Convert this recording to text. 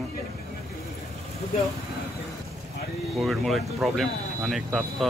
कोविडमुळे एक प्रॉब्लेम आणि एक तर आत्ता.